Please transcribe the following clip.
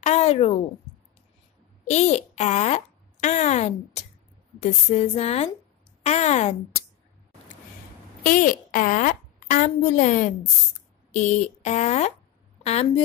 Arrow. A, ant. This is an ant. A, ambulance. A, ambulance.